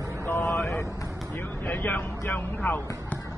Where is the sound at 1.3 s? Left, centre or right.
Left.